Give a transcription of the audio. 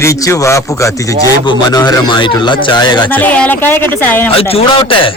തിരിച്ചു വാപ്പു കത്തിച്ചു. ജയ്ബ് മനോഹരമായിട്ടുള്ള ചായ കാച്ച. നല്ല ഏലക്കായ കെട്ട് ചായ. അത് ചൂടാവട്ടെ.